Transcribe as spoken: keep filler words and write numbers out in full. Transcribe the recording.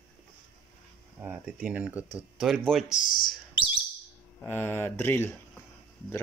Uh, titingnan ko to twelve volts uh, drill.